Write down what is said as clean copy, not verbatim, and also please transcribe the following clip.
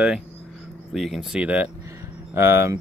So you can see that.